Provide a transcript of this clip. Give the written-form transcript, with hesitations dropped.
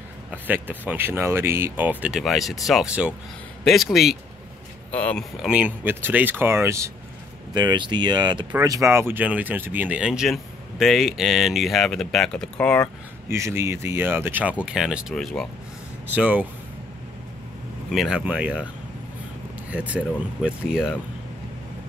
Affect the functionality of the device itself. So basically, I mean, with today's cars, there's the purge valve, which generally tends to be in the engine bay, and you have in the back of the car usually the charcoal canister as well. So I mean, I have my headset on with the